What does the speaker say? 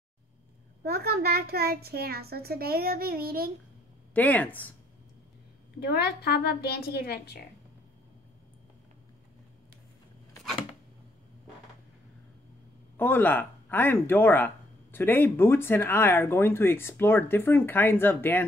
Welcome back to our channel. So today we'll be reading Dance. Dora's Pop-Up Dancing Adventure. Hola, I am Dora. Today Boots and I are going to explore different kinds of dance.